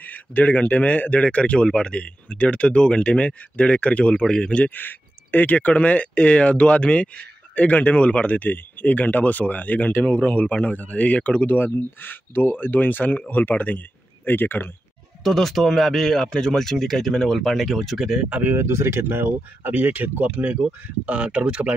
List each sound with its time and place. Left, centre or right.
0.0 s speech: left; by 4.6 s centre
4.6 s speech: left
12.0 s speech: left
15.2 s speech: centre
18.5 s speech: right
19.7 s speech: right